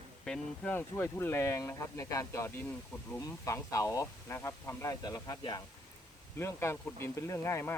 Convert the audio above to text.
เป็นเครื่องช่วยทุ่นแรงนะครับ ในการเจาะดินขุดหลุมฝังเสานะครับทำได้สารพัดอย่าง เรื่องการขุดดินเป็นเรื่องง่ายมาก